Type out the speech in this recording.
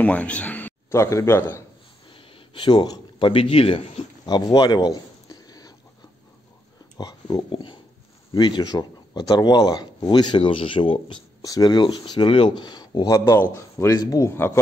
Занимаемся. Так, ребята, все, победили, обваривал. Видите, что оторвало, высверлил же его, сверлил, угадал в резьбу.